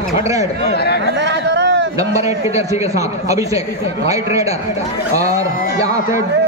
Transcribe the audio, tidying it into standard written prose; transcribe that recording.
100 number 8 की Jersey के साथ अभिषेक राइट रेडर, और यहां से।